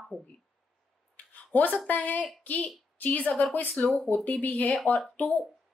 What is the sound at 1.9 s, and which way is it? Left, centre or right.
A woman's voice, left.